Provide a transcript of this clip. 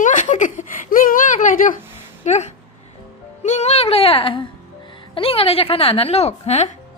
มาก นิ่งมากเลยดู ดู นิ่งมากเลยอ่ะ นิ่งอะไรจะขนาดนั้นลูกฮะ